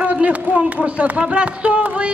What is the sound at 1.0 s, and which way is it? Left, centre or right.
Music, right.